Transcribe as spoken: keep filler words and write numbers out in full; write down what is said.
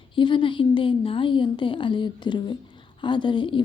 ಇವನ ಹಿಂದೆ ನಾಯಿಯಂತೆ ಅಲೆಯುತ್ತಿರುವೆ. ಆದರೆ.